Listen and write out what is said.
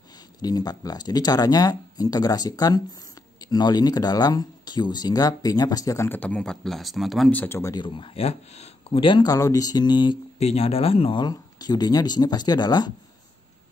Jadi ini 14. Jadi caranya integrasikan 0 ini ke dalam Q sehingga P-nya pasti akan ketemu 14. Teman-teman bisa coba di rumah ya. Kemudian kalau di sini P-nya adalah 0, QD-nya di sini pasti adalah